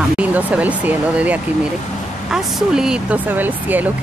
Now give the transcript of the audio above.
Lindo se ve el cielo desde aquí, miren. Azulito se ve el cielo.